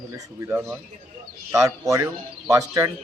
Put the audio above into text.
হলে সুবিধা হয়। তারপরেও বাস স্ট্যান্ড।